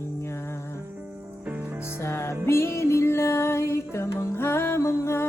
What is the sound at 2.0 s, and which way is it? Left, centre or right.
Music, left.